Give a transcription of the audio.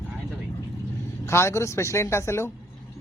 కాదు గురు, స్పెషల్ ఏంటి అసలు?